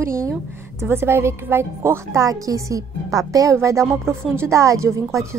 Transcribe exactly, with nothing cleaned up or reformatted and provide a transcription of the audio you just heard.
Você vai ver que vai cortar aqui esse papel e vai dar uma profundidade. Eu vim com a tesoura.